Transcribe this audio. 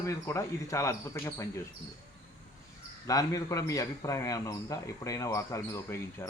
మీద కూడా ఇది చాలా అద్భుతంగా పనిచేస్తుంది. దాని మీద కూడా మీ అభిప్రాయం ఏమైనా ఉందా? ఎప్పుడైనా వాతాల మీద ఉపయోగించారా?